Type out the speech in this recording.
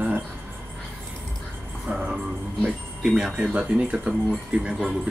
Baik tim yang hebat ini ketemu tim yang kalau gue